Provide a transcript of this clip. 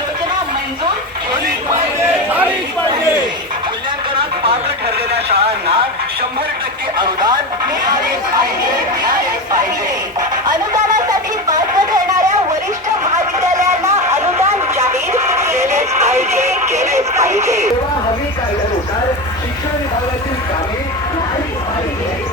योजना मंजूर मूल्यांकनात पात्र ठरलेल्या शाळांना 100% अनुदान मिळालेच पाहिजे, मिळालेच पाहिजे. अनुदानासाठी पात्र ठरणाऱ्या वरिष्ठ महाविद्यालयांना अनुदान जाहीर केलेच पाहिजे, केलेच पाहिजे. सेवा हमी कायद्यानुसार शिक्षण विभागातील कामे.